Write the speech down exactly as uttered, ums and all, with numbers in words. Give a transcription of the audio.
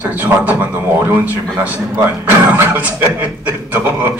저한테만 너무 어려운 질문 하시는 거 아닌가요? 갑자기 너무.